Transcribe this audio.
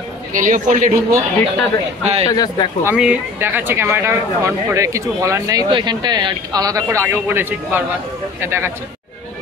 লিওপোল্ডে ঢুকবো। ভিড়টা জাস্ট দেখো। আমি দেখাচ্ছি ক্যামেরাটা অন করে, কিছু বলার নেই তো এখানটায়, আর আলাদা করে আগেও বলেছি বারবার, দেখাচ্ছি।